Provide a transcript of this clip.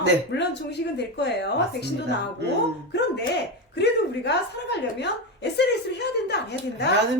네. 물론 종식은 될 거예요. 맞습니다. 백신도 나오고. 그런데 그래도 우리가 살아가려면 SNS를 해야 된다, 안 해야 된다? 해야.